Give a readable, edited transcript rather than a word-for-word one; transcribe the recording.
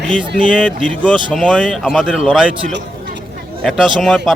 Bridge নিয়ে দীর্ঘ সময় আমাদের লড়াই ছিল। একটা সময়।